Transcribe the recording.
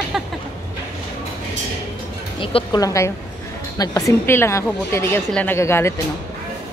Ikot ko lang kayo. Nagpasimple lang ako, buti di sila nagagalit, ano.